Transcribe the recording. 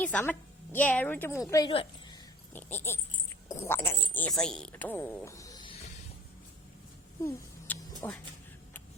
สามารถแย่รูจมูกได้ด้วย นี่นี่นี่ขวาอย่างนี้สิดู โอ้ย